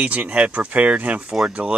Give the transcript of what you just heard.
Agent had prepared him for delay.